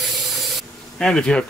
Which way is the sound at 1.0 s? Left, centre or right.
Centre.